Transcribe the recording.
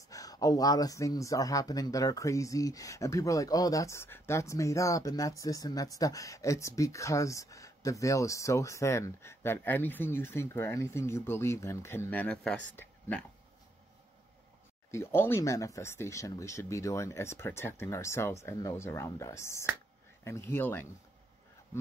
A lot of things are happening that are crazy, and people are like, oh, that's made up, and that's this and that's that. It's because the veil is so thin that anything you think or anything you believe in can manifest now. The only manifestation we should be doing is protecting ourselves and those around us and healing.